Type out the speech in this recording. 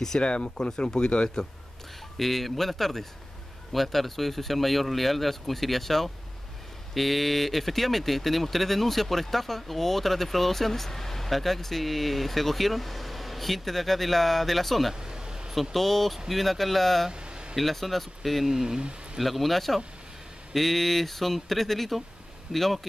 Quisiéramos conocer un poquito de esto. Buenas tardes. Buenas tardes, soy el oficial mayor leal de la subcomisaría Achao. Efectivamente, tenemos tres denuncias por estafa u otras defraudaciones acá que se acogieron, gente de acá de la zona. Son todos, viven acá en la zona, en la comuna de Achao. Son tres delitos, digamos que.